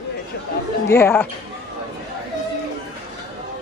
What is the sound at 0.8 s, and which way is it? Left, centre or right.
Speech, centre.